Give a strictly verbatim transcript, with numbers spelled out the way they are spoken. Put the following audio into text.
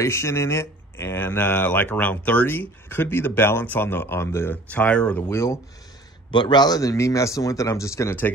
In it, and uh, like around thirty. Could be the balance on the on the tire or the wheel. But rather than me messing with it, I'm just gonna take